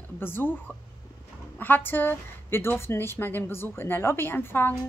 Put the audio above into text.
Besuch hatte. Wir durften nicht mal den Besuch in der Lobby empfangen.